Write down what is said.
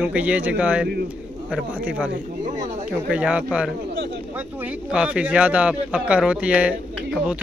क्योंकि ये जगह है बर्बादी वाली, क्योंकि यहाँ पर काफ़ी ज़्यादा पकड़ होती है कबूतर।